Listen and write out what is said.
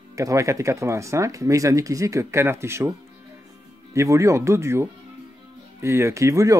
84 et 85, mais ils indiquent ici que Canarticho évolue en Doduo, et qui évolue